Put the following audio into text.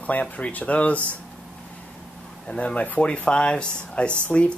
Clamp for each of those. And then my 45s, I sleeved